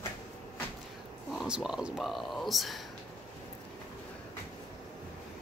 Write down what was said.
Walls, walls, walls.